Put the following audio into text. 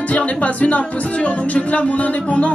Dire n'est pas une imposture, donc je clame mon indépendance.